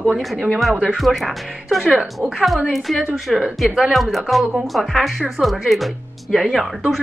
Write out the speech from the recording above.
过，你肯定明白我在说啥。就是我看过那些就是点赞量比较高的功课，它试色的这个眼影都是。